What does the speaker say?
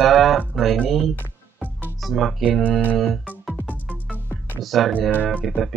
Nah, ini semakin besarnya kita.